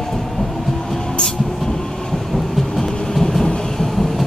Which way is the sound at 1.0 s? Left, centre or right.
Left.